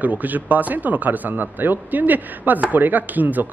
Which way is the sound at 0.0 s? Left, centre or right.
Right.